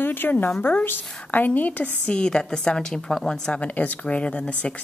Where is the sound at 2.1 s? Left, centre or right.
Centre.